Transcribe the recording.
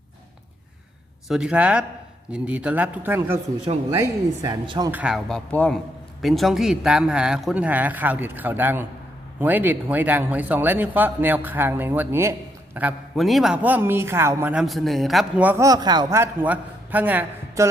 สวัสดีครับ ยินดีต้อนรับทุกท่านเข้าสู่ช่องไลฟ์อีสานช่องข่าวบ่าวป้อม เป็นช่องที่ตามหาค้นหาข่าวเด็ดข่าวดัง หวยเด็ดหวยดังหวยซองและนี่เคราะห์แนวทางในงวดนี้นะครับ วันนี้บ่าวป้อมมีข่าวมานำเสนอครับ หัวข้อข่าวพาดหัวผงะจ